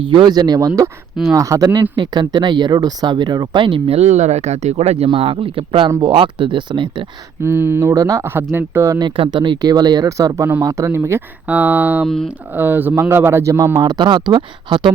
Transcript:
ಯೋಜನೆ ಒಂದು 18ನೇ ಕಂತಿನ 2000 ರೂಪಾಯಿ ನಿಮ್ಮೆಲ್ಲರ ಖಾತೆ ಕೂಡ ಜಮಾ ಆಗಲಿಕ್ಕೆ ಪ್ರಾರಂಭವಾಗ್ತದೆ ಸ್ನೇಹಿತರೆ. ನೋಡೋಣ, 18ನೇ ಕಂತನ್ನು ಕೇವಲ 2000 ರೂಪಾಯಿನ ಮಾತ್ರ ನಿಮಗೆ ಮಂಗಳವಾರ ಜಮಾ ಮಾಡ್ತಾರಾ ಅಥವಾ.